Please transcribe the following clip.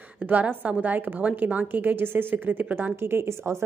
द्वारा सामुदायिक भवन की मांग की गई, जिसे स्वीकृति प्रदान की गई। इस अवसर।